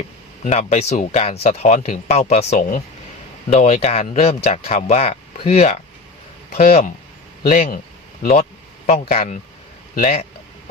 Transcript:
นำไปสู่การสะท้อนถึงเป้าประสงค์ โดยการเริ่มจากคำว่าเพื่อ เพิ่ม เร่ง ลด ป้องกัน และ